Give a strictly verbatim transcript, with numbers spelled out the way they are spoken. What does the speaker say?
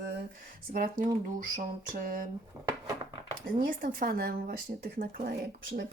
z bratnią duszą, czy... Nie jestem fanem właśnie tych naklejek.